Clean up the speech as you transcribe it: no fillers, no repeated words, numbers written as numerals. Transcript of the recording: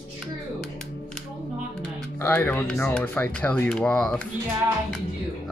True. So not nice. I don't know if I tell you off. Yeah, you do.